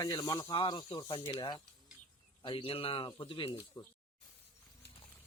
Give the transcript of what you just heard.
పని చేయలే. మొన్న సోమవారం వస్తే కూడా పని చేయలే. అది నిన్న పొద్దుపోయింది.